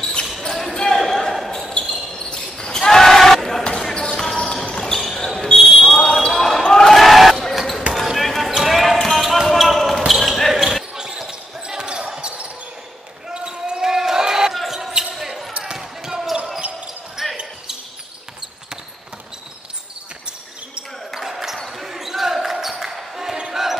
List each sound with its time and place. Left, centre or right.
0.5 s basketball bounce: centre
3.6 s basketball bounce: centre
5.9 s basketball bounce: centre
11.0 s basketball bounce: centre
21.1 s basketball bounce: centre